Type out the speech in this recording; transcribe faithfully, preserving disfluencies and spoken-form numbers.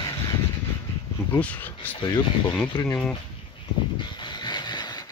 Брус встает по внутреннему.